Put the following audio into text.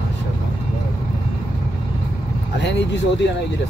ما شاء الله تبارك الله. الحين يجي سعودي أنا يجلس.